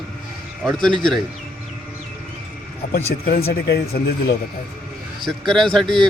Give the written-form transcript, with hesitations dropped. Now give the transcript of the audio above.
अडचणीची राहील. आपण शेतकऱ्यांसाठी काही संदेश दिला होता काय? शेतकऱ्यांसाठी.